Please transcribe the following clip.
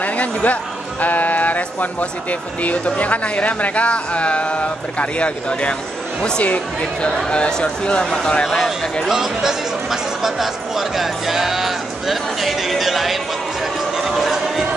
Lain kan juga respon positif di YouTube-nya kan akhirnya mereka berkarya gitu, ada yang musik, bikin short film atau lain-lain. Kalau kita sih masih sebatas keluarga aja. Sebenarnya punya ide-ide lain buat bisa aja sendiri, bisa sendiri.